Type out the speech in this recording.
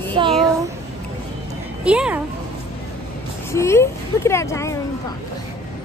So, yeah. See? Look at that giant ring pop.